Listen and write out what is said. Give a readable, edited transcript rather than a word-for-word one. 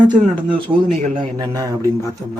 நடந்த சோதனைகள்லாம் என்னென்ன அப்படின்னு பார்த்தோம்னா,